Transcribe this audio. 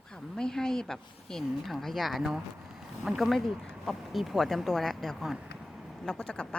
ค่ะไม่ให้แบบเห็นถังขยะเนาะ มันก็ไม่ดีปอีผัวเต็มตัวแล้ว เดี๋ยวก่อน เราก็จะกลับบ้าน